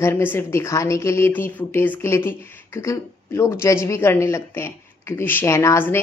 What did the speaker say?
घर में सिर्फ दिखाने के लिए थी, फुटेज के लिए थी, क्योंकि लोग जज भी करने लगते हैं। क्योंकि शहनाज ने।